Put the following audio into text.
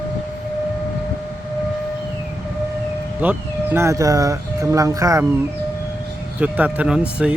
รถน่าจะกำลังข้าม จุดตัดถนนศรี